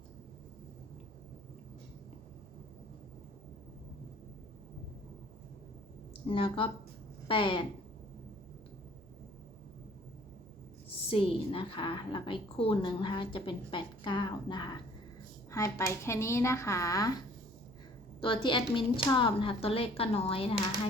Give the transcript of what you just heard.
แล้วก็8 4นะคะ แล้วก็อีกคู่หนึ่งนะคะจะเป็น 8 9 นะคะ ให้ไปแค่นี้นะคะ ตัวที่แอดมินชอบนะคะ ตัวเลขก็น้อยนะคะให้